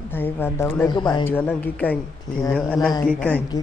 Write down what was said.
Thấy ván đấu Nếu các bạn chưa đăng ký kênh thì nhớ ấn đăng ký kênh.